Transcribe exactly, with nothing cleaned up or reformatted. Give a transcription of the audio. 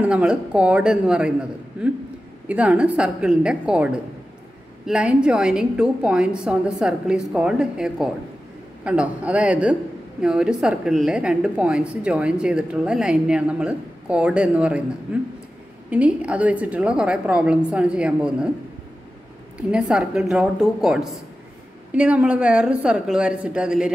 നമ്മൾ കോഡ് എന്ന് പറയുന്നത്. ഉം. ഇതാണ് സർക്കിളിന്റെ chord. Line joining two points on the circle is called a chord. കണ്ടോ, അതായത് ഒരു സർക്കിളിലെ രണ്ട് പോയിൻറ്റ്സ് ജോയിൻ ചെയ്തിട്ടുള്ള ലൈനിനെയാണ് നമ്മൾ കോഡ് എന്ന് പറയുന്നത്. ഉം. ഇനി അത് വെച്ചിട്ടുള്ള കുറേ പ്രോബ്ലംസാണ് ചെയ്യാൻ പോകുന്നത്. പിന്നെ circle draw two chords. ഇനി നമ്മൾ വേറൊരു സർക്കിൾ വരച്ചിട്ട് അതിൽ.